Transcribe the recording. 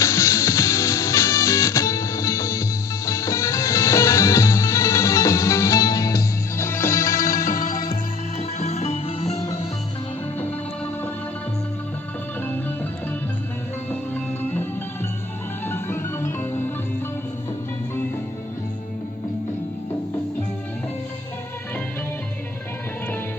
(no speech)